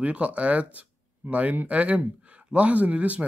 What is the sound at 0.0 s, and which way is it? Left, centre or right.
Speech, right.